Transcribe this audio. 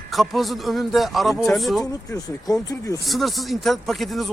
Kapınızın önünde araba İnterneti olsun. unutmuyorsun. Kontür diyorsun. Sınırsız internet paketiniz.